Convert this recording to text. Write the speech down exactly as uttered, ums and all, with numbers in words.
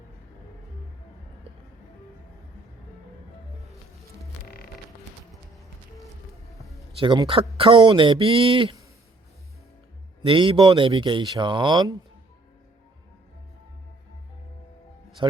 지금 카카오 내비, 네이버 내비게이션.